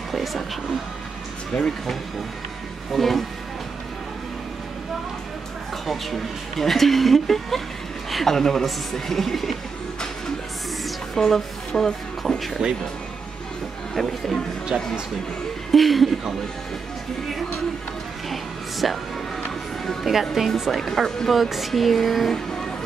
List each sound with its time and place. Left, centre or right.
0.1 s speech: centre
1.5 s speech: left
2.9 s speech: centre
5.9 s speech: centre
8.4 s speech: centre
11.1 s speech: centre
13.9 s speech: centre
14.7 s speech: right
15.7 s speech: centre
18.3 s music: centre
20.1 s speech: centre
20.7 s speech: centre
22.3 s speech: centre